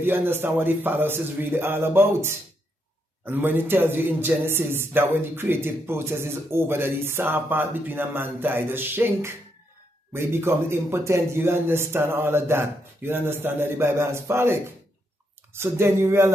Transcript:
You understand what the phallus is really all about. And when it tells you in Genesis that when the creative process is over, that the soft part between a man tied a shink, where he becomes impotent, you understand all of that. You understand that the Bible has phallic. So then you realize.